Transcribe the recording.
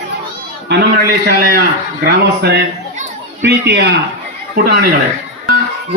ಹನುಮನಹಳ್ಳಿ ಶಾಲೆಯ ಗ್ರಾಮಸ್ಥರೇ, ಪ್ರೀತಿಯ ಪುಟಾಣಿಗಳೇ.